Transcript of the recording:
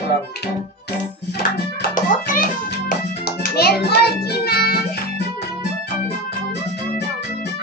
Men oddiyman.